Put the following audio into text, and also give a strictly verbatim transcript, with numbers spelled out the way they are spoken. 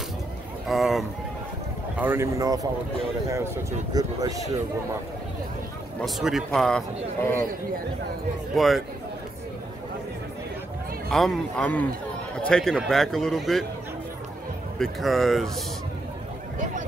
Um, I don't even know if I would be able to have such a good relationship with my, my sweetie pie. Uh, but I'm, I'm taken aback a little bit because